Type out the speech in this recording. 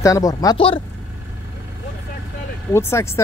Tani bor. Motor 38.